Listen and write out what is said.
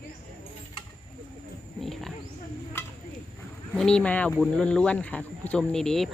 นี่ค่ะ มื้อนี้มาเอาบุญล้วนๆ ค่ะ คุณผู้ชม นี่เด้